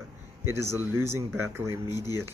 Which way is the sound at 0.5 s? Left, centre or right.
Right.